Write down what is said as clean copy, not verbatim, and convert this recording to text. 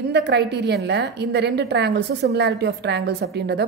இந்த கிரைட்டீரியனில் இந்த ரெண்டு ட்ரையாங்கிள்ஸும் similarity of triangles அப்படின்றத.